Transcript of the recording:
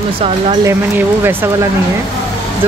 मसाला, lemon, ये वो वैसा वाला नहीं है।